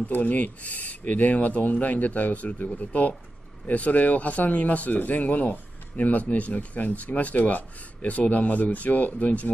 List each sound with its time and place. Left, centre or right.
0.0 s speech: left